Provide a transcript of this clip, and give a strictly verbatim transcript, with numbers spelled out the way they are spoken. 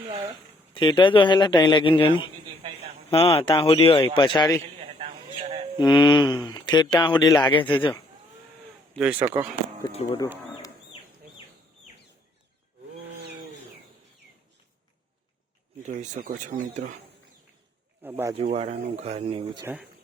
Theatre જો હેલા ત્યાં લગીન જોની. હા, ત્યાં સુધી હોય પછાડી. હમ ઠેઠ ત્યાં સુધી લાગે છે. જો, જોઈ શકો કેટલું બધું. જોઈ શકો છો મિત્રો, આ બાજુવાળાનું ઘર ને એવું છે.